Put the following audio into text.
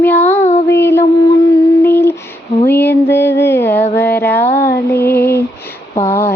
யாவிலும் முன்னில் உயர்ந்தது அவராலே.